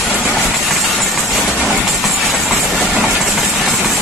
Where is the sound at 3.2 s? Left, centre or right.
Centre.